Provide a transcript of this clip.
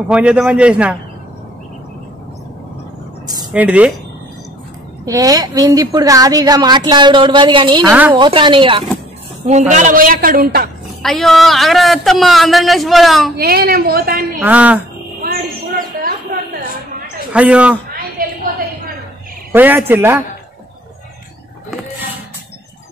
Phone చేద్దామని చేసిన. ఏంటిది? ఏ వింది ఇప్పుడు కాదు ఇక మాట్లాడు ఒడవది కానీ నేను పోతాను ఇక ముందుగాల పోయి అక్కడ ఉంటా. అయ్యో ఆగరా అత్తమ్మ, అందరం కలిసిపోదాం. ఏ నేను పోతాను. అయ్యో పోయా చిల్లా.